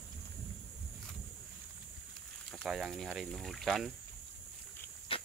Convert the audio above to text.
Sayang ini hari ini hujan.